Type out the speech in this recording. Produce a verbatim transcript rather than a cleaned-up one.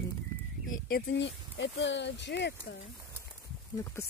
Это не... Это Джетта. Ну-ка.